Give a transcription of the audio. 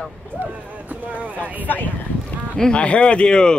I heard you.